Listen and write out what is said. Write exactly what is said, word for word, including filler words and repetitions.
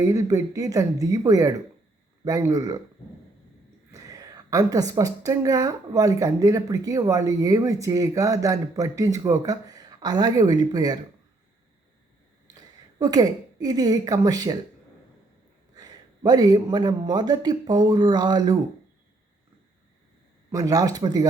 పెట్టి తను దిగిపోయాడు బెంగళూరులో. అంత స్పష్టంగా వాళ్ళకి అందినప్పటికీ వాళ్ళు ఏమీ చేయక, దాన్ని పట్టించుకోక అలాగే వెళ్ళిపోయారు. ఓకే, ఇది కమర్షియల్. మరి మన మొదటి పౌరురాలు మన రాష్ట్రపతి.